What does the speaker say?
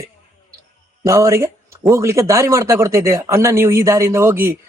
ನಾವು ಅವರಿಗೆ ಹೋಗ್ಲಿಕ್ಕೆ ದಾರಿ ಮಾಡ್ತಾ ಕೊಡ್ತಾ ಇದ್ದೇವೆ. ಅಣ್ಣ, ನೀವು ಈ ದಾರಿಯಿಂದ ಹೋಗಿ.